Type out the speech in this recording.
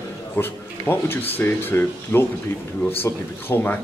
But what would you say to local people who have suddenly become